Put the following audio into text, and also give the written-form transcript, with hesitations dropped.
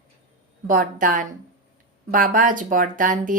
বরদান। বাবা আজ বরদান দিয়ে।